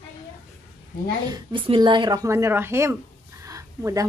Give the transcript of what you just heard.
Ningali. Bismillahirrahmanirrahim. Mudah.